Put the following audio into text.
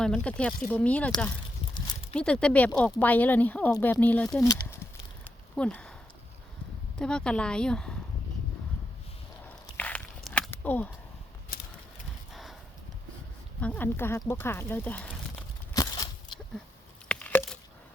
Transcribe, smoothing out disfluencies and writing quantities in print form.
อยมันก็แทบสิบ่มีแล้วจ้ะ มีแต่แบบออกใบแล้วนี่ ออกแบบนี้แล้วจ้ะนี่ พุ้น แต่ว่าก็หลายอยู่ โอ้ บางอันก็หักบ่ขาดแล้วจ้ะ